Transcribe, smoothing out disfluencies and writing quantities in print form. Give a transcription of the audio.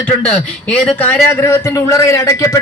ഏത് കാരാഗൃഹത്തിന്റെ ഉള്ളറയിൽ അടയ്ക്കപ്പെട്ട.